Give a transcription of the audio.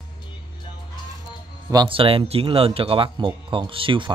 Vâng, sau đây em chiến lên cho các bác một con siêu phẩm.